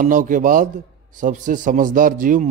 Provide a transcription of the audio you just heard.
मानव के बाद सबसे समझदार जीव।